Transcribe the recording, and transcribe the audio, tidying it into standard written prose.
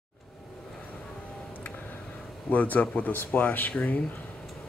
Loads up with a splash screen.